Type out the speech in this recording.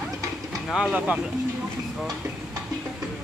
No, la.